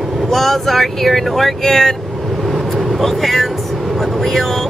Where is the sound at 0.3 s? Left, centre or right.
Centre.